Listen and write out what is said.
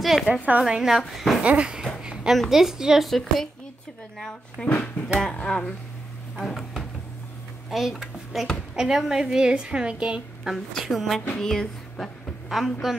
It. That's all I know. And this is just a quick YouTube announcement that I know my videos haven't getting too much views, but I'm gonna.